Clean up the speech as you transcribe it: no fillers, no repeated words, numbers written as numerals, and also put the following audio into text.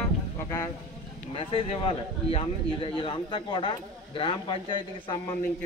ఒక మెసేజ్ ఇవ్వాలి. ఇదంతా కూడా గ్రామ పంచాయతీకి సంబంధించి.